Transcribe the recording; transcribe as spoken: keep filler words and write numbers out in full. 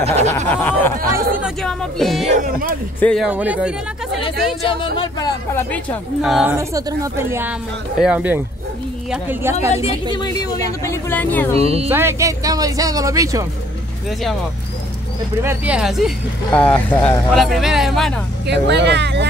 Ay, sí nos llevamos bien. Sí, llevan bonito ahí. En la casa de los bichos. Normal para, para la bicha. No, ah. Nosotros no peleamos. Se llevan bien. Y aquel día hasta el día que hicimos en vivo viendo película de miedo. Sí. ¿Sabe qué estamos diciendo con los bichos? Decíamos, el primer día es así. Ah. O la primera semana. Que juega la